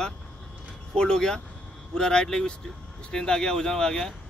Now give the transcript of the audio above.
Fold हो गया, पूरा right leg strength आ गया, वजन आ गया।